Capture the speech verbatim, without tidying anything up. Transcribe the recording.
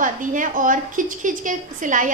आती है और खिंच खिंच के सिलाई।